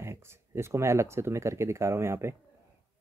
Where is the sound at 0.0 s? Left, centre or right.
Right.